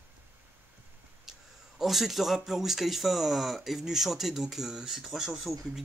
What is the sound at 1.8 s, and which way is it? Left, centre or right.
Speech, centre.